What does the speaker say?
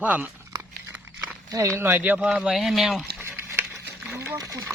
พร้อม ให้หน่อยเดียวพอไว้ให้แมว รู้ว่าขุด